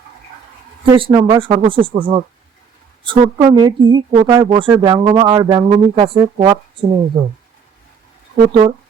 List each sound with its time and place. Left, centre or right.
0.9 s speech: centre